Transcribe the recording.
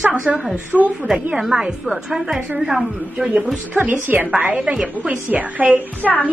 上身很舒服的燕麦色，穿在身上就也不是特别显白，但也不会显黑。下面。